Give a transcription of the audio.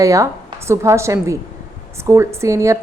Subhash MV, school senior.